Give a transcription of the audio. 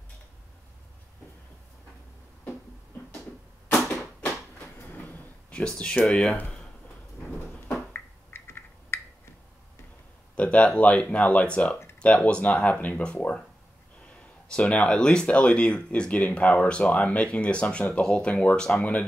Just to show you that that light now lights up. That was not happening before. So now at least the LED is getting power, so I'm making the assumption that the whole thing works. I'm going to